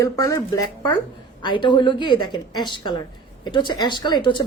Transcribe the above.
পার্লের black pearl, আর এটা হলো গিয়ে দেখেন অ্যাশ কালার, এটা হচ্ছে অ্যাশ কালার, এটা হচ্ছে।